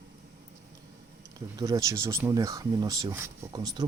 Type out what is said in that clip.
Так, до речі, з основних мінусів по конструкції.